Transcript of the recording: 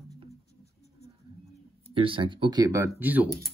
Et le 5. Ok, bah 10 euros.